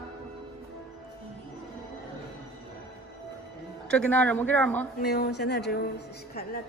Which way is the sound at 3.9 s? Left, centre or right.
Centre.